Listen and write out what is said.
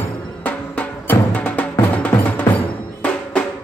(no speech)